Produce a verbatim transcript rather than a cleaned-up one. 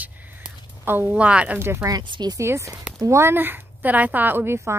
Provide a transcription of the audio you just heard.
A lot of different species. One that I thought would be fun.